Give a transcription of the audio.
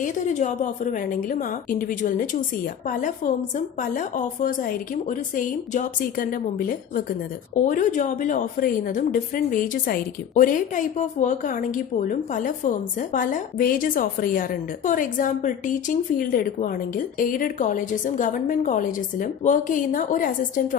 ഏതൊരു job offer വേണമെങ്കിലും ആ ഇൻഡിവിജ്വലിന് ചൂസ് ചെയ്യാം. പല ഫേംസും പല ഓഫേഴ്സ് ആയിരിക്കും ഒരു സെയിം ജോബ് സീക്കറിന്റെ മുമ്പിൽ വെക്കുന്നത്. ഓരോ ജോബിൽ ഓഫർ ചെയ്യുന്നതും ഡിഫറെന്റ് വേജസ് ആയിരിക്കും. ഒരേ type of work ആണെങ്കിൽ പോലും പല ഫേംസ് പല വേജസ് ഓഫർ ചെയ്യാറുണ്ട്. For example, teaching field എടുക്കുവാണെങ്കിൽ എയ്ഡഡ് കോളേജസും ഗവൺമെന്റ് കോളേജസിലും വർക്ക് ചെയ്യുന്ന ഒരു അസിസ്റ്റന്റ്